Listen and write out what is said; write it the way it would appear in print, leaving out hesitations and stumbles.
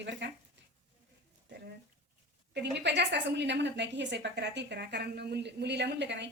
बरं का. तर कधी मी पण जास्त असं मुलींना म्हणत नाही की हे स्वयंपाक करा, ते करा, कारण मुलीला म्हणलं का नाही.